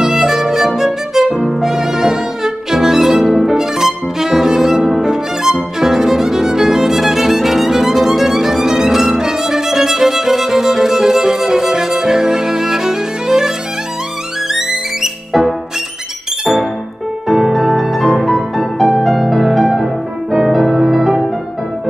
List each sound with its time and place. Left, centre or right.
0.0 s violin: centre
1.3 s music: centre
5.0 s violin: centre
14.5 s music: centre
17.3 s music: centre